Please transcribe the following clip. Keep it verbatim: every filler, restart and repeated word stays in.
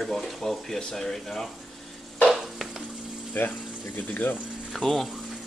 About twelve P S I right now. Yeah, you're good to go. Cool.